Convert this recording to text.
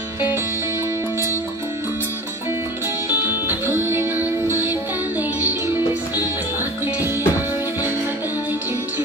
I'm putting on my ballet shoes, my sparkly tiara and my ballet tutu.